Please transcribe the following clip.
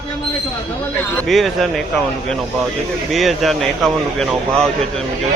2051 રૂપિયાનો ભાવ છે. 2051 રૂપિયાનો ભાવ છે. તમે જોઈ.